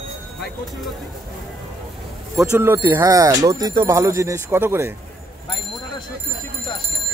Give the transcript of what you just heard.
কচুর লতি, হ্যাঁ লতি তো ভালো জিনিস। কত করে? ভাই মোটাটা 70, চিকুনটা 80।